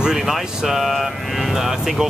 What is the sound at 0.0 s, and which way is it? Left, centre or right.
Speech, centre.